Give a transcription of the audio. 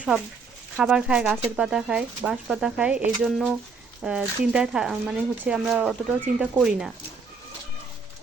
সব খাবার খায়, গাছের পাতা খায়, বাঁশ পাতা খায়, এই জন্য চিন্তায় মানে হচ্ছে আমরা অতটাও চিন্তা করি না।